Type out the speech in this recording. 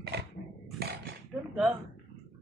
Ganda.